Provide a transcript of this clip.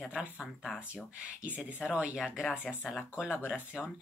Teatral Fantasio y se desarrolla gracias a la colaboración.